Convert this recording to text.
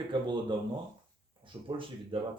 Яка була давно, що Польщі віддавати.